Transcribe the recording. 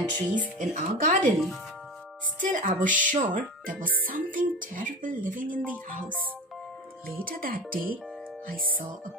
Trees in our garden. Still, I was sure there was something terrible living in the house. Later that day, I saw a